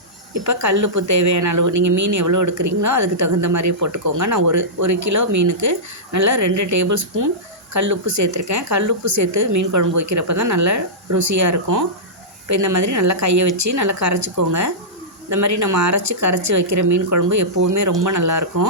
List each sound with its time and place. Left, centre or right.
0.3 s a woman's voice: right